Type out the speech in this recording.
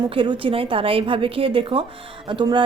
মুখে রুচি নাই, তারা এইভাবে খেয়ে দেখো। তোমরা।